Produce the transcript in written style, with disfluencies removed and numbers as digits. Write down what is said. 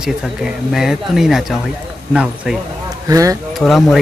थक गए, मैं तो नहीं नाचा भाई ना, सही है थोड़ा मोर।